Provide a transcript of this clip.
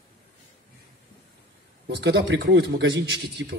Вот когда прикроют магазинчики типа